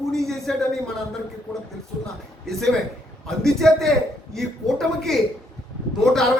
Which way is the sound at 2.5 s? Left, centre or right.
Centre.